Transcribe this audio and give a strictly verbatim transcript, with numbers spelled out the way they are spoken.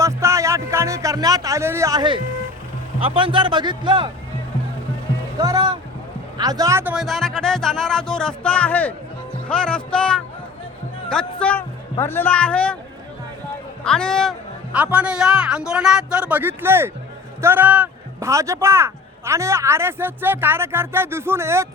व्यवस्था या ठिकाणी करण्यात आलेली आहे. आपण जर बघितलं तर आझाद मैदानाकडे जाणारा जो रस्ता आहे, हा रस्ता गच्च भरलेला आहे. आणि आपण या आंदोलनात जर बघितले तर भाजपा आणि आर एस एसचे कार्यकर्ते दिसून येत.